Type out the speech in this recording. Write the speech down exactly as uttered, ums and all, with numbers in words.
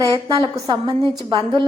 ప్రయత్నాలకు సంబంధించి బంధువుల.